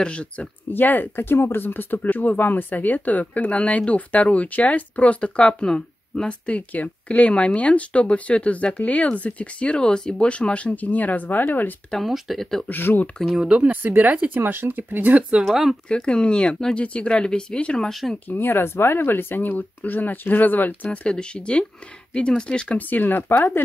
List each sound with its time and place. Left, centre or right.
0.0 s speech: left
0.7 s speech: left
11.9 s speech: centre
12.6 s speech: left
13.6 s speech: right
15.4 s speech: centre
15.9 s speech: centre
17.8 s speech: centre
18.3 s speech: left
21.0 s speech: centre
22.8 s speech: left